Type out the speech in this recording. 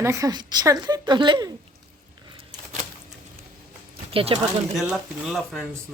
ಚಂದ ಐತೊಲೆ. ಕೆಚಪ್ ಹಾಕೊಂಡು. ಇದೆಲ್ಲ ತಿನ್ನಲ್ಲ ಫ್ರೆಂಡ್ಸ್.